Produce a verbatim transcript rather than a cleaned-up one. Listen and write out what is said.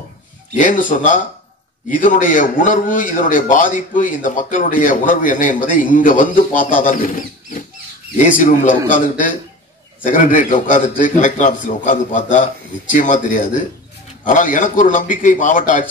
ஏன்னு சொன்னா இதனுடைய உணர்வு, இதனுடைய பாதிப்பு, இந்த மக்களுடைய உணர்வு என்ன என்பதை இங்க வந்து பார்த்தா தான் தெரியும். ஏசி ரூம்ல உட்காந்துக்கிட்டு, செக்ரட்டரியேட்ல உட்காந்துட்டு, கலெக்டர் ஆபீஸ்ல உட்காந்து பார்த்தா நிச்சயமா தெரியாது. ஆனால் எனக்கு ஒரு நம்பிக்கை, மாவட்ட ஆட்சி.